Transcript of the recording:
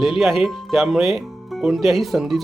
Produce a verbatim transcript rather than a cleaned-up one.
आहे. त्यामुळे कोणत्याही संधीचा.